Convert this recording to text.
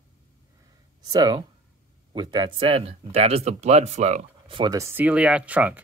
So, with that said, that is the blood flow for the celiac trunk.